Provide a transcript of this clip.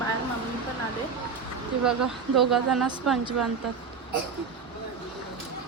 बाहेर मम्मी पण आले. ते बघा, दोघा जण स्पंज बांधतात.